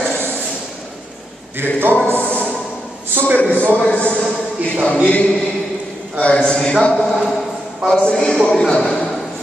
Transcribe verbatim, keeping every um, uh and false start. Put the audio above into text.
Directores, supervisores y también al sindicato para seguir coordinando.